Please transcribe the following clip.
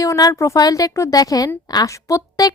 ওনার প্রোফাইলটা একটু দেখেন, প্রত্যেক।